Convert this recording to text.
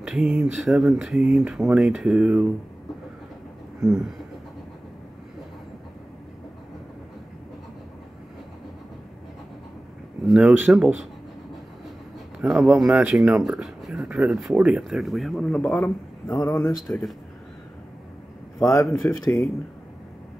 15, 17, 22. No symbols. How about matching numbers? We got a dreaded 40 up there. Do we have one on the bottom? Not on this ticket. 5 and 15.